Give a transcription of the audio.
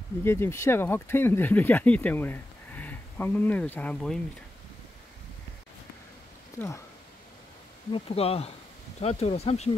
이게 지금 시야가 확 트이는 절벽이 아니기 때문에 황금눈에도 잘 안 보입니다. 자, 로프가 좌측으로 30m.